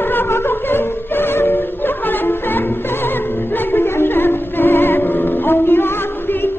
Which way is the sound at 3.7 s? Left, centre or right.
Left.